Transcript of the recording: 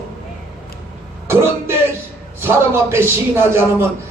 그런데 사람 앞에 시인하지 않으면